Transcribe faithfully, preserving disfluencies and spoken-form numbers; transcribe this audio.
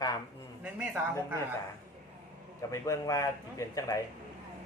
ามอืม หนึ่งเมษาหก หนึ่งเม ห้า ษา จะไปเบิ่งว่าสิเป็นจังได